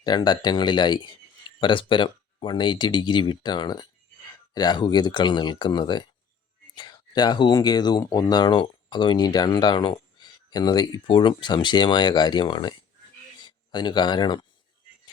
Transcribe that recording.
രണ്ടറ്റങ്ങളിലായി പരസ്പരം 180 ഡിഗ്രി വിട്ടാണ് രാഹുകേതുക്കൾ നിൽക്കുന്നത്. രാഹുവും കേതുവും ഒന്നാണോ അതോ ഇനി രണ്ടാണോ എന്നത് ഇപ്പോഴും സംശയമായ കാര്യമാണ്. അതിന് കാരണം